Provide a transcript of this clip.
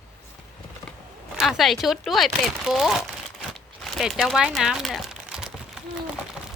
อ่ะใส่ชุดด้วยเป็ดโป๊ะ เป็ดจะว่ายน้ำเนี่ย